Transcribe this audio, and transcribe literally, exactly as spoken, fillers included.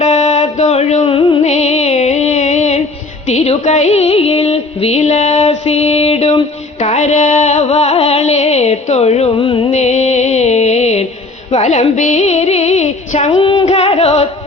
തൊഴുന്നേൻ. തിരുകൈയിൽ വിലസിടും കരവളെ തൊഴുന്നേൻ. വലംപീരി ശങ്കരോ.